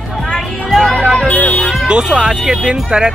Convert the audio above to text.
दोस्तों आज के दिन तरह